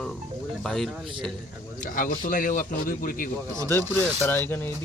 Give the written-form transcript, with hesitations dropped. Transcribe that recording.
ভাইয়ের ছেলে। আগরতলায় গেলেও আপনি উদয়পুরে কি করতেছেন? উদয়পুরে তারা এখানে।